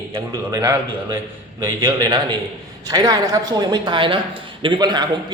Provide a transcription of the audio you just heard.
ยังเหลือเลยนะเหลือเลยเหลือเยอะเลยนะนี่ ใช้ได้นะครับ โซ่ยังไม่ตายนะเดี๋ยวมีปัญหาผม